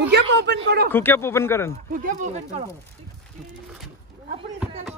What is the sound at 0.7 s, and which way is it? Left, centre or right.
Speech, right.